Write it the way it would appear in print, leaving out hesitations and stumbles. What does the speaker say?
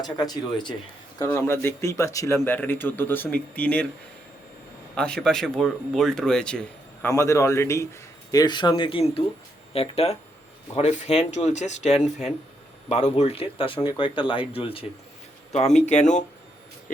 কাছাকাছি রয়েছে, কারণ আমরা দেখতেই পাচ্ছিলাম ব্যাটারি 14.3-এর আশেপাশে ভোল্ট রয়েছে। আমাদের অলরেডি এর সঙ্গে কিন্তু একটা ঘরে ফ্যান চলছে, স্ট্যান্ড ফ্যান 12 ভোল্টের, তার সঙ্গে কয়েকটা লাইট জ্বলছে। তো আমি কেন